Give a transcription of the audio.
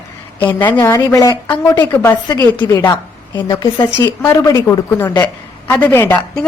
എന്നാ ഞാനിവളെ അങ്ങോട്ടേക്ക് ബസ് കയറ്റി വിടാം എന്നൊക്കെ സച്ചി മറുപടി കൊടുക്കുന്നുണ്ട്. അത് വേണ്ട, നിങ്ങൾ